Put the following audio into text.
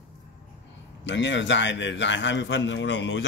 Đáng nghĩa là dài để dài 20 phân xong bắt đầu nối.